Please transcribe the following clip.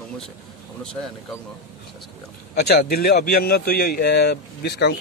Se abono sai ani kok no ses khaio. Acha, Delhi Abhiyan no twi bwskang.